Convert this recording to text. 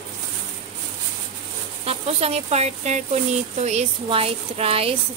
Tapos, ang i-partner ko nito is white rice.